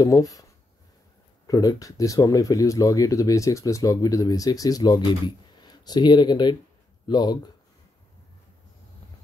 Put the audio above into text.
Of product, this formula if I use log a to the base x plus log b to the base x is log ab. So here I can write log.